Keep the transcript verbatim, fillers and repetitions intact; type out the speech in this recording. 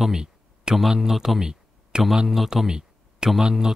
富、巨万の富、巨万の富、巨万の。